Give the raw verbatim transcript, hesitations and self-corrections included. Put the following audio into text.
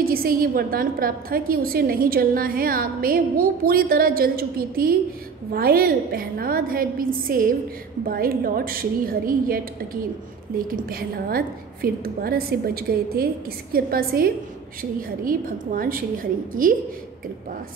जिसे ये वरदान प्राप्त था कि उसे नहीं जलना है आग में, वो पूरी तरह जल चुकी थी। While Prahlad had been saved by Lord Shri Hari yet again. लेकिन प्रहलाद फिर दोबारा से बच गए थे। किसकी कृपा से? श्री हरि, भगवान श्री हरि की कृपा।